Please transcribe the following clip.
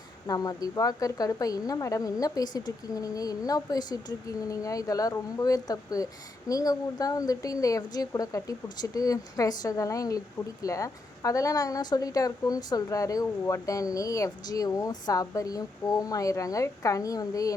நம்ம திவாகர் கடுப்பா, என்ன மேடம் என்ன பேசிகிட்டு இருக்கீங்க நீங்கள், என்ன பேசிகிட்டு இருக்கீங்க நீங்கள், இதெல்லாம் ரொம்பவே தப்பு, நீங்கள் கூட தான் வந்துட்டு இந்த எஃப்ஜே கூட கட்டி பிடிச்சிட்டு பேசுகிறதெல்லாம் எங்களுக்கு பிடிக்கல, அதெல்லாம் நாங்கள் என்ன சொல்லிட்டா இருக்கோம்னு சொல்கிறாரு. உடனே எஃப்ஜேவும் சபரியும் கோவமாயிடுறாங்க. கனி வந்து.